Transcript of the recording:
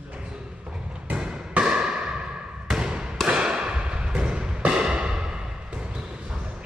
这样子。